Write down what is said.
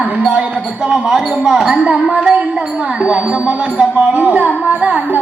என்ன பெத்தம்மா மாரியம்மா. அந்த அம்மா தான் இந்த அம்மா. அந்த அம்மா தான் இந்த அம்மா. இந்த அம்மா தான் அந்த.